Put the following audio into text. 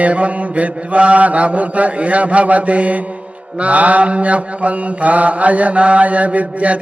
एवं विद्वानमृत इह भवति, नान्यः पन्था अयनाय विद्यते।